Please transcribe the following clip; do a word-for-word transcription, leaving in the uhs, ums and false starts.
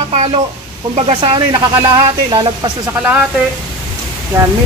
Palo. Kumbaga sa ano, nakakalahati, lalagpas na sa kalahati. Yan.